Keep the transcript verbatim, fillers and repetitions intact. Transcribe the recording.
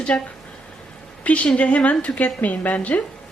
Sıcak pişince hemen tüketmeyin bence.